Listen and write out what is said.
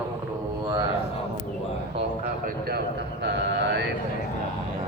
อบครัว ของข้าพเจ้าทั้งหลาย